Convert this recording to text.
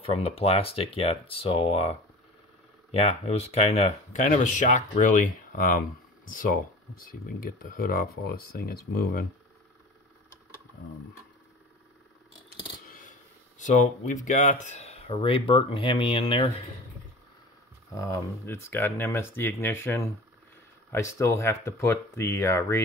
From the plastic yet. So yeah, it was kind of a shock, really. So let's see if we can get the hood off while this thing is moving. So we've got a Ray Burton Hemi in there. It's got an MSD ignition. I still have to put the